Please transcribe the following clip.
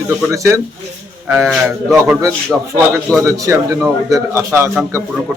করেছেন। দোয়া করবেন, সবাইকে দোয়া দিচ্ছি আমি যেন ওদের আশা আকাঙ্ক্ষা পূরণ করতে।